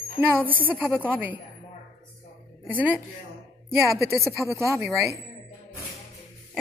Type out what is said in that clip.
No, this is a public lobby. Isn't it? Yeah, but it's a public lobby, right?